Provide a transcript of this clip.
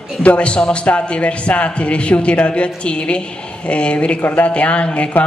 Dove sono stati versati rifiuti radioattivi, vi ricordate anche quando